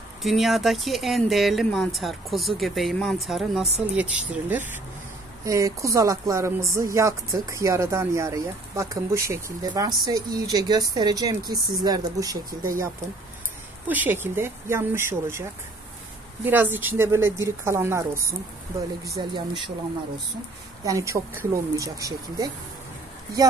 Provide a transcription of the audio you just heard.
Dünyadaki en değerli mantar, kuzu göbeği mantarı nasıl yetiştirilir? Kozalaklarımızı yaktık yarıdan yarıya. Bakın bu şekilde. Ben size iyice göstereceğim ki sizler de bu şekilde yapın. Bu şekilde yanmış olacak. Biraz içinde böyle diri kalanlar olsun. Böyle güzel yanmış olanlar olsun. Yani çok kül olmayacak şekilde.